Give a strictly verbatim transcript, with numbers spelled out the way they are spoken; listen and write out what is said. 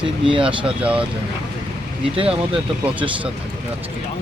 নিয়ে আসা যাওয়া যায়, এটাই আমাদের একটা প্রচেষ্টা থাকবে আজকে।